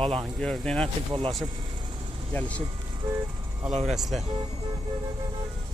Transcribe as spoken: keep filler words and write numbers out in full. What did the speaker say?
Alan gördüğüne telefonlaşıp gelişip alaverasizlar.